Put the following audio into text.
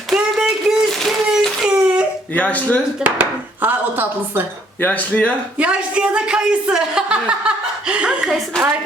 Bebek bisküvisi. Yaşlı. Ha, o tatlısı. Yaşlıya. Yaşlıya da kayısı. Ben kayısı.